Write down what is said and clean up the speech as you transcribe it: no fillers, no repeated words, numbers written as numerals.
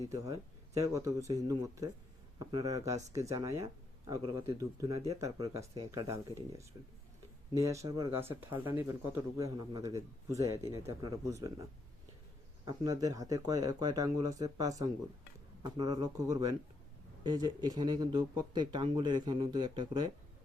দিতে হয়। যাই হোক, অত কিছু হিন্দু মতে আপনারা গাছকে জানাইয়া আগরবাতি ধূপধুনা দিয়ে তারপরে গাছ থেকে একটা ডাল কেটে নিয়ে আসবেন। নিয়ে আসার পর গাছের ঠালটা নেবেন কতটুকু এখন আপনাদেরকে বুঝাইয়া দিন, এতে আপনারা বুঝবেন না। আপনাদের হাতে কয়টা আঙ্গুল আছে? 5 আঙ্গুল। আপনারা লক্ষ্য করবেন, এই যে এখানে কিন্তু প্রত্যেকটা আঙ্গুলের এখানে কিন্তু একটা করে